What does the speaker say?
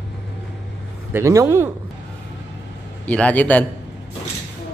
Đừng có nhúng. Gì là chữ tên.